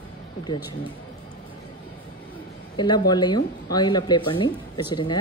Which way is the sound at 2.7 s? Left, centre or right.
Centre.